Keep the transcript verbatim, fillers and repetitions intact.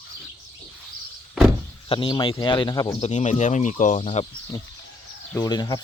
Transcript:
คันนี้ไม่แท้เลยนะครับ ผมตัวนี้ไม่แท้ไม่มีกอนะครับนี่ ดูเลยนะครับ